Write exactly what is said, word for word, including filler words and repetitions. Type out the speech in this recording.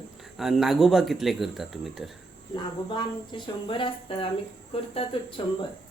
आनी नागोबा कितले करता तुमी तर? नागोबा आमचे शंबर आसता, आमी करतातूच शंबर.